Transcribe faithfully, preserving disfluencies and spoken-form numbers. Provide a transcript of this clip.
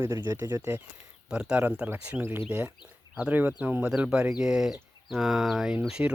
ಇದ್ರ ಜೊತೆ ಜೊತೆ ಬರ್ತಾರಂಥ ಲಕ್ಷಣಗಳಿದೆ. ಆದರೆ ಇವತ್ತು ನಾವು ಮೊದಲ ಬಾರಿಗೆ ಈ ನುಸಿ.